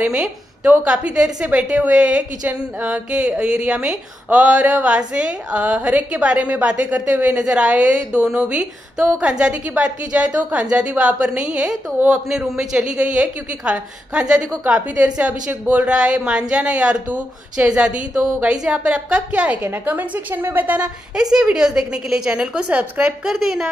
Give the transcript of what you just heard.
में। तो काफ़ी देर से बैठे हुए हैं किचन के एरिया में और वहाँ से हर एक के बारे में बातें करते हुए नजर आए दोनों भी। तो खानजादी की बात की जाए तो खानजादी वहाँ पर नहीं है, तो वो अपने रूम में चली गई है क्योंकि खानजादी को काफ़ी देर से अभिषेक बोल रहा है मान जाना यार तू शहजादी। तो गाइज यहाँ पर आपका क्या है कहना कमेंट सेक्शन में बताना। ऐसे वीडियोस देखने के लिए चैनल को सब्सक्राइब कर देना।